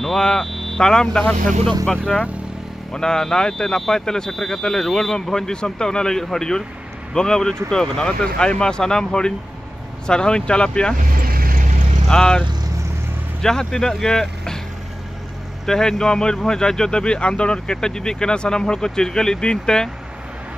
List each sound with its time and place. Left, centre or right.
0.0 s speech: centre
12.1 s speech: centre
15.6 s speech: centre